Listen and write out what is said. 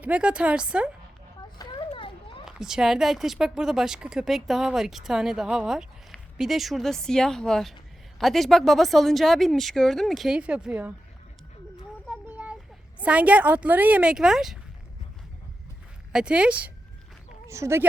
Ekmek atarsın. İçeride Ateş, bak burada başka köpek daha var. İki tane daha var. Bir de şurada siyah var. Ateş bak, baba salıncağa binmiş, gördün mü? Keyif yapıyor. Burada bir yerde. Sen gel atlara yemek ver. Ateş. Şuradaki